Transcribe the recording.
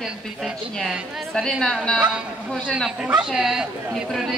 Zbytečně. Tady na hoře na ploše je prodej.